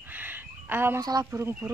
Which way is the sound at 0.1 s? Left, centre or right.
Right.